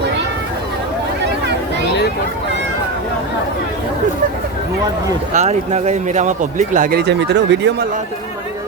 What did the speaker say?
આ રીતના કઈ મેળામાં પબ્લિક લાગેલી છે મિત્રો. વિડીયોમાં લાસ્ટ.